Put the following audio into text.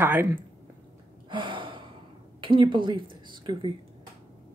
Time. Can you believe this, Goofy?